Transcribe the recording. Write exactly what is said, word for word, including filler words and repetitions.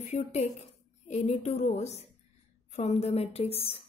If you take any two rows from the matrix.